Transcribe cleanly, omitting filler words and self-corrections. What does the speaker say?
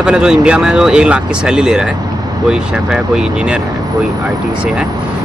पहले जो इंडिया में जो 1 लाख की सैलरी ले रहा है, कोई शेफ़ है, कोई इंजीनियर है, कोई IT से है।